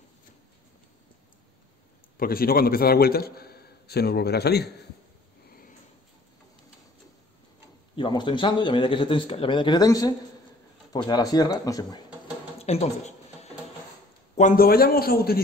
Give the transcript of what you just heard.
Porque si no, cuando empieza a dar vueltas, se nos volverá a salir. Y vamos tensando, y a medida que se tense, pues ya la sierra no se mueve. Entonces, cuando vayamos a utilizar